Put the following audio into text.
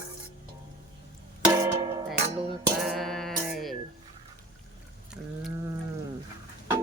ใส่ลงไป